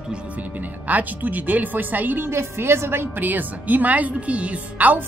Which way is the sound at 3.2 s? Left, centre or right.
Right.